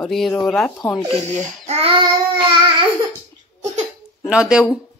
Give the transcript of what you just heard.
और ये रो रहा है फोन के लिए। न देऊ।